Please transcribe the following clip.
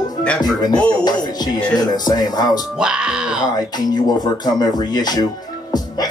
Never. Even if your wife is cheating in the same house. Wow. High, can you overcome every issue?